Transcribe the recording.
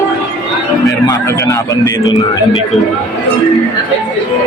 Meron mga kaganapan dito na hindi ko.